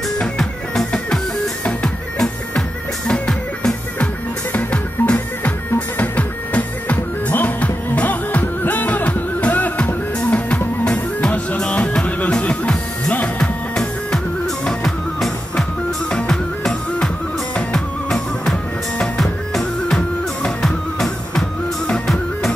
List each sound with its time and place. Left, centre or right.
0.2 s music: centre
4.5 s music: left; by 22.5 s centre